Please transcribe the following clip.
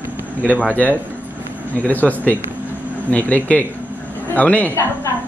इकडे भाज्या आहेत, इकडे स्वस्तिक आणि इकडे केक. अवनी.